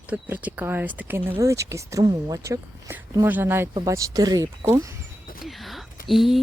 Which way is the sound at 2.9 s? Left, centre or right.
Right.